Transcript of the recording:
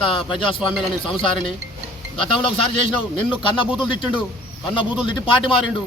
ప్రజాస్వామ్యాలని సంసారిని గతంలో ఒకసారి చేసినావు, నిన్ను కన్నబూతులు తిట్టిండు, కన్నబూతులు తిట్టి పార్టీ మారిండు.